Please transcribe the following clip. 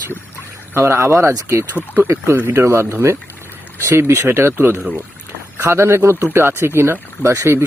আমরা আবার আজকে ছোট্ট একটু ভিডিওর মাধ্যমে সেই বিষয়টাকে তুলে ধরব। খাদানের কোনো ত্রুটি আছে কি না বা সেই।